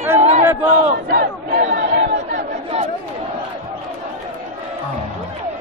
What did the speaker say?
¡En Hueco!